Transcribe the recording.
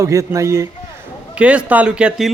घेत नाहीये. केज तालुक्यातील.